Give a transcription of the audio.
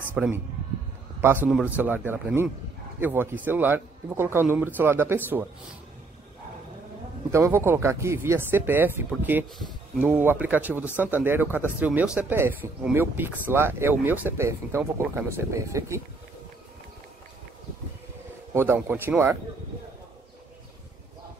Para mim. Passa o número do celular dela para mim. Eu vou aqui celular e vou colocar o número do celular da pessoa. Então eu vou colocar aqui via CPF, porque no aplicativo do Santander eu cadastrei o meu CPF. O meu Pix lá é o meu CPF. Então eu vou colocar meu CPF aqui. Vou dar um continuar.